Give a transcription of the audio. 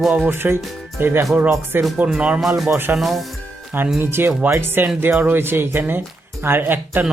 অবশ্যই। এই দেখো রক্সের উপর নর্মাল বসানো, আর নিচে হোয়াইট স্যান্ড দেওয়া রয়েছে এইখানে। আর একটা।